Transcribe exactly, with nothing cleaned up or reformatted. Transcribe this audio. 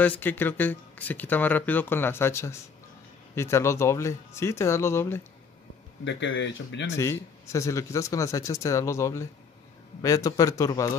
Es que creo que se quita más rápido con las hachas. Y te da lo doble. Sí, te da lo doble. ¿De qué? ¿De champiñones? Sí. O sea, si lo quitas con las hachas te da lo doble. Vaya tu perturbador.